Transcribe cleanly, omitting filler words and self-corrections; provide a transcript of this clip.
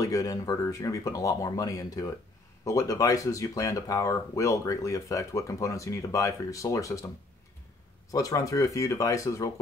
Good inverters, you're going to be putting a lot more money into it. But what devices you plan to power will greatly affect what components you need to buy for your solar system. So let's run through a few devices real quick.